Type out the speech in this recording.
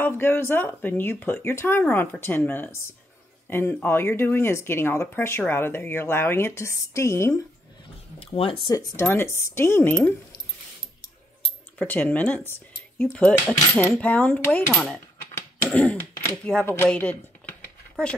Goes up and you put your timer on for 10 minutes. And all you're doing is getting all the pressure out of there. You're allowing it to steam. Once it's done, it's steaming for 10 minutes, you put a 10-pound weight on it. If you have a weighted pressure